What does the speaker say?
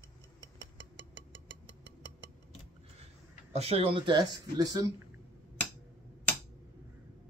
I'll show you on the desk, you listen.